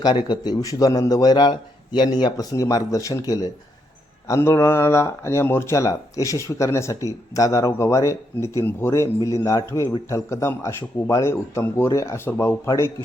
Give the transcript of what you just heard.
कार्यकर्ते विशुद्धानंद वैराळ यांनी या प्रसंगी मार्गदर्शन केले. आंदोलनाला आणि या मोर्चाला यशस्वी करण्यासाठी दादाराव गवारे, नितीन भोरे, मिलिंद आठवे, विठ्ठल कदम, अशोक उबाळे, उत्तम गोरे, असुरभाऊ फडे.